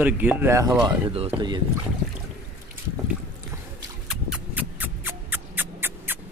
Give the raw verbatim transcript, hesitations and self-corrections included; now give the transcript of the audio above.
गिर रहा है हवा से दोस्तों, ये देखो।